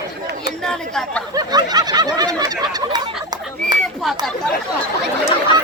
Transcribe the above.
என்னன்னு கேட்டான். பார்த்தா.